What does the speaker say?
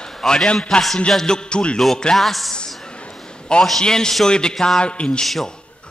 Or them passengers look too low class, or she ain't sure if the car insured.